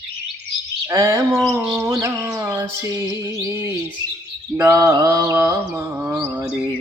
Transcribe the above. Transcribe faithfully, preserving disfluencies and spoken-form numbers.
এমন আশিস দাও আমারে।